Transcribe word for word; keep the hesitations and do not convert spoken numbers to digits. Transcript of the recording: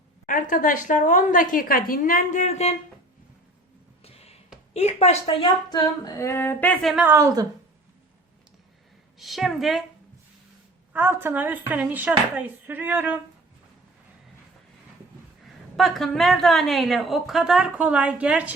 Arkadaşlar on dakika dinlendirdim. İlk başta yaptığım e, bezemi aldım. Şimdi altına üstüne nişastayı sürüyorum. Bakın merdane ile o kadar kolay gerçekten.